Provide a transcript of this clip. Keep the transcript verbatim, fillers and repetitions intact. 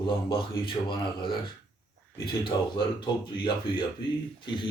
Ulan bakıyor çoban arkadaş. Bütün tavukları topluyor, yapıyor yapıyor. Tilki.